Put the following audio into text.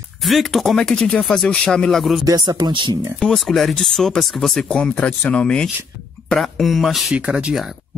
Victor, como é que a gente vai fazer o chá milagroso dessa plantinha? 2 colheres de sopas que você come tradicionalmente para uma xícara de água.